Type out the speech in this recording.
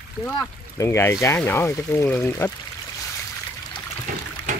Chưa. Đừng gầy cá nhỏ chắc cũng ít.